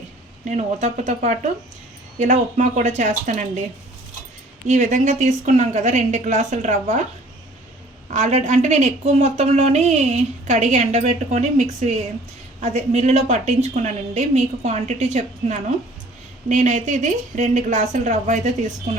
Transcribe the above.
నేను ఊతప్పతో పాటు ఇలా ఉప్మా కూడా చేస్తానండి. ఈ విధంగా తీసుకున్నాం కదా 2 గ్లాసులు రవ్వ. ఆల్రెడీ అంటే నేను ఎక్కువ మొత్తంలోని కడిగి ఎండబెట్టుకొని మిక్సీ అదే మిల్లులో పట్టించుకున్నానండి. మీకు క్వాంటిటీ చెప్తున్నాను. నేనైతే ఇది 2 గ్లాసుల రవ్వ అయితే తీసుకున్నాను.